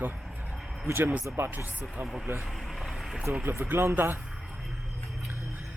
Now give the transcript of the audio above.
Pójdziemy zobaczyć, co tam w ogóle, jak to w ogóle wygląda.